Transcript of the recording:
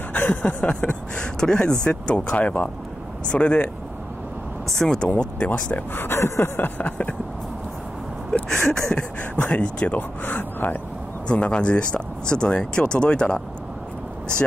とりあえず Z を買えばそれで済むと思ってましたよ。まあいいけど、はい、そんな感じでした。ちょっとね、今日届いたら仕